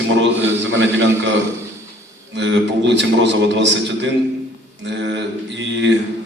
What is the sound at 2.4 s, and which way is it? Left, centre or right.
A man's voice, right.